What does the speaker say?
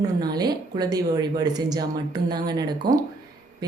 குலதெய்வ வழிபாடு செஞ்சால் மட்டும்தாங்க நடக்கும்.